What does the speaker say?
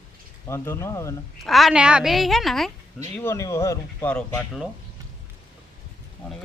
વાંધો ન આવે ને. આ ને આ બે હે ને કઈ. ઈવો ને ઈવો હે રૂપારો પાટલો. અને.